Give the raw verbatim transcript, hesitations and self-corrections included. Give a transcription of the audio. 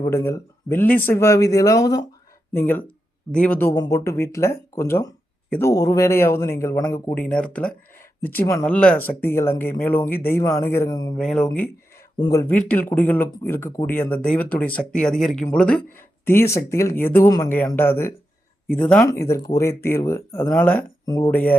விடுங்கள். வெள்ளி செவ்வாய் வீதியிலாவதும் நீங்கள் தீபதூபம் போட்டு வீட்டில் கொஞ்சம் ஏதோ ஒரு வேளையாவது நீங்கள் வணங்கக்கூடிய நேரத்தில் நிச்சயமாக நல்ல சக்திகள் அங்கே மேலோங்கி, தெய்வ அனுகிரகங்கள் மேலோங்கி, உங்கள் வீட்டில் குடிகொள்ள இருக்கக்கூடிய அந்த தெய்வத்துடைய சக்தி அதிகரிக்கும் பொழுது தீய சக்திகள் எதுவும் அங்கே அண்டாது. இதுதான் இதற்கு ஒரே தீர்வு. அதனால் உங்களுடைய.